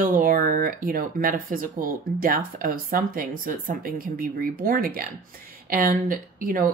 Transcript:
Or, you know, metaphysical death of something so that something can be reborn again. And, you know,